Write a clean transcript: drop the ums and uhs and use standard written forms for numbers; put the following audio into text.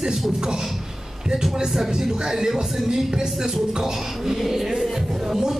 Business with God. The 2017, look at your neighbor, say, mean business with God. Want